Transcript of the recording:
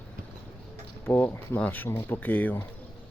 По нашому, по Києву.